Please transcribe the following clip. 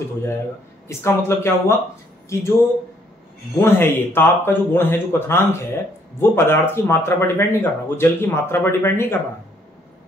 हो जाएगा। इसका मतलब क्या हुआ कि जो गुण है, ये ताप का जो गुण है, जो क्वथनांक है, वो पदार्थ की मात्रा पर डिपेंड नहीं कर रहा, वो जल की मात्रा पर डिपेंड नहीं कर रहा है।